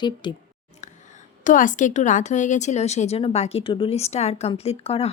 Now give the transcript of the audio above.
তো আজকে একটু রাত হয়ে গেছিলো, সেই জন্য বাকি টু do লিস্টটা আর কমপ্লিট করা।